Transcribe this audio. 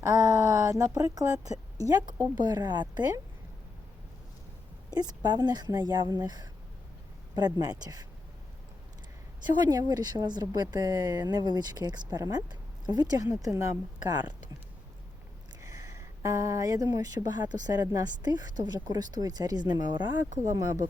Наприклад, як обирати із певних наявних предметів. Сьогодні я вирішила зробити невеличкий експеримент, витягнути нам карту. Я думаю, що багато серед нас тих, хто вже користується різними оракулами або